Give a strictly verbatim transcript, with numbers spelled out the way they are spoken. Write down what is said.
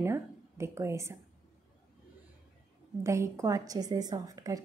ना। देखो ऐसा दही को अच्छे से सॉफ्ट कर।